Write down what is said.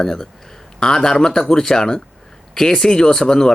പറഞ്ഞത്. ആ ധർമ്മത്തെക്കുറിച്ചാണ് KC Joseph എന്ന്.